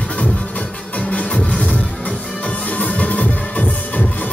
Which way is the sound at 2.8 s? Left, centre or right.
Left.